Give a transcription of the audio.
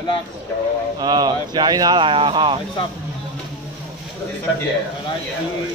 啊，食伊拿来啊哈。来。